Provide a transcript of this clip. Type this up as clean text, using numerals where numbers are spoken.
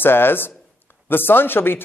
Says, the sun shall be